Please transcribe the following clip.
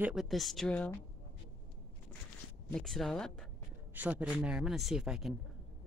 It with this drill. Mix it all up. Schlep it in there. I'm going to see if I can.